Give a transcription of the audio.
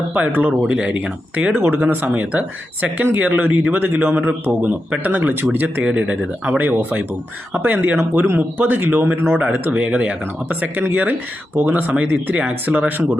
എളുപ്പമായിട്ടുള്ള റോഡിലായിരിക്കണം. Third കൊടുക്കുന്ന സമയത്ത് second ഗിയറിൽ ഒരു 20 കിലോമീറ്റർ പോകുന്നു, പെട്ടെന്ന് ക്ലച്ച് പിടിച്ച് തേർഡ് ഇടരുത്, അവിടെ ഓഫായി പോകും. അപ്പോൾ എന്ത് ചെയ്യണം? ഒരു 30 കിലോമീറ്ററിനോട് അടുത്ത് വേഗതയാക്കണം. അപ്പോൾ സെക്കൻഡ് ഗിയറിൽ പോകുന്ന സമയത്ത് ഇത്തിരി ആക്സിലറേഷൻ.